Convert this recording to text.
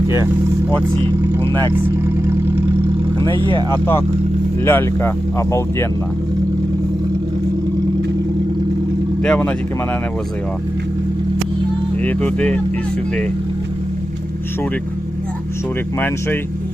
Оці у Нексі. Гниє, а так лялька обалденна. Де вона тільки мене не возила. І туди, і сюди. Шурік. Шурік менший.